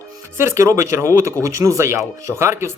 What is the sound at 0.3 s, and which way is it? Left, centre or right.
Speech, right.